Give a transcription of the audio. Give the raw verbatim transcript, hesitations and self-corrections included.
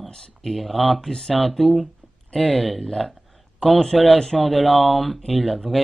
et remplissant tout, est la consolation de l'âme et la vraie.